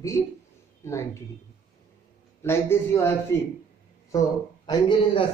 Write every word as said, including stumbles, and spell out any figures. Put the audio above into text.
Be ninety degree. Like this you have seen. So angle in the